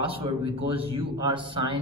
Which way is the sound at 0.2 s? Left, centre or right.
Centre.